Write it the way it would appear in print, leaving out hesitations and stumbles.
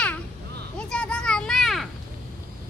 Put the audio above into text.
你找到好吗？